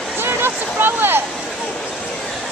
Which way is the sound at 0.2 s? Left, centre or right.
Right.